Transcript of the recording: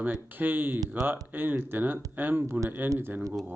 그다음에 K가 N일 때는 N분의 N이 되는 거고.